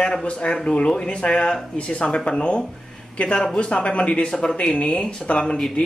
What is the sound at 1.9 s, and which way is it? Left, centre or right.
A man's voice, left.